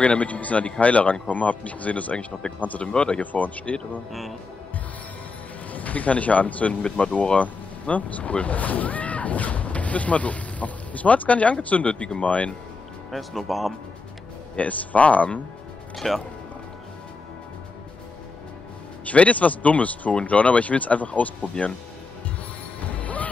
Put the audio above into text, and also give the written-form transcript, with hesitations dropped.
Damit ich ein bisschen an die Keile rankomme. Hab nicht gesehen, dass eigentlich noch der gepanzerte Mörder hier vor uns steht, aber den kann ich ja anzünden mit Madora. Ne? Ist cool. Bis Madora. Ach, diesmal hat's gar nicht angezündet, wie gemein. Er ist nur warm. Er ist warm? Tja. Ich werde jetzt was Dummes tun, John, aber ich will es einfach ausprobieren.